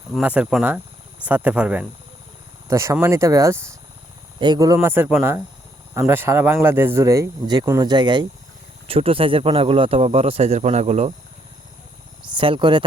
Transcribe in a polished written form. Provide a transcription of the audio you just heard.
মাছের পোনা ছাড়তে পারবেন। তো সম্মানিত ব্যাস, এইগুলো মাছের পোনা আমরা সারা বাংলাদেশ জুড়েই যে কোনো জায়গায় ছোটো সাইজের পোনাগুলো অথবা বড় সাইজের পোনাগুলো সেল করে।